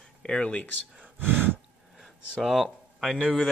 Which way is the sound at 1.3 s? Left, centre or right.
Right.